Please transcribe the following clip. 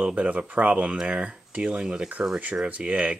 Little bit of a problem there dealing with the curvature of the egg.